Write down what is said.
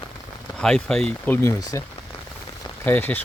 Hi fi কলমি হয়েছে, খাইয়ে শেষ।